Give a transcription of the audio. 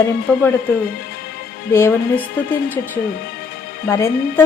ధరింపబడుతూ దేవుని స్తుతించుచు మరింత.